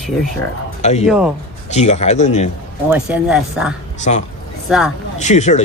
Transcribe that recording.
去世了。哎呦，几个孩子呢？我现在仨。仨。仨。去世了。